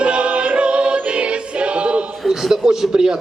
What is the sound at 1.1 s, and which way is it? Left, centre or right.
Music, right.